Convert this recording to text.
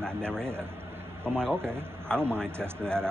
I never have. I'm like, okay, I don't mind testing that out.